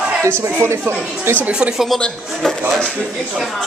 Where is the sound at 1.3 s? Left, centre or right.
Right.